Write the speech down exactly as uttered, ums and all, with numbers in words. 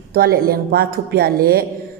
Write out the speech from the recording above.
Tua le lengpa thupia le.